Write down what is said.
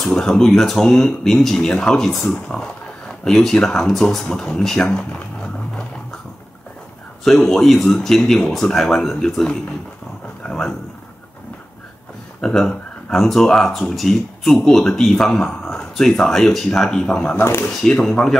处得很不愉快，从零几年好几次啊，尤其是杭州什么同乡，所以我一直坚定我是台湾人，就这个原因啊，台湾人。那个杭州啊，祖籍住过的地方嘛，啊，最早还有其他地方嘛，那我血统方向。